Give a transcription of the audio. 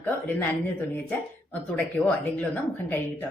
ഒരു നനഞ്ഞ തുണി വെച്ച് തുടയ്ക്കുവോ അല്ലെങ്കിൽ ഒന്ന് മുഖം കഴുകിട്ടോ.